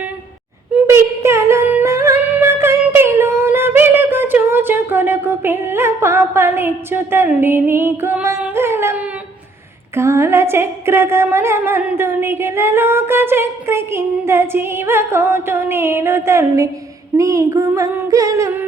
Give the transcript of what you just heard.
బిడ్డలున్న అమ్మ కంటిలోన వెలుగు చూచు కొరకు పిల్ల పాపలిచ్చు తల్లి నీకు మంగళం. కాలచక్ర గమనమందు నిగిల లోక చక్ర కింద జీవకోటు నేలు తల్లి నీకు మంగళం.